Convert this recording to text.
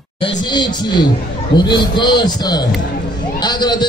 Gente, Murilo Costa, agradeço.